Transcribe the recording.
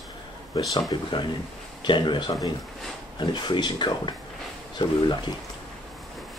Where some people going in January or something and it's freezing cold. So we were lucky.